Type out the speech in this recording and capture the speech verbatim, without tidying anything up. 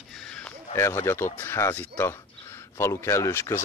Elhagyatott ház itt a falu kellős közel.